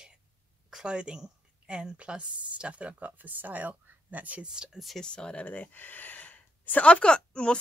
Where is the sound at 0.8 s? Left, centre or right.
Centre.